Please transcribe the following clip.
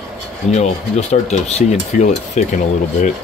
And you'll start to see and feel it thicken a little bit.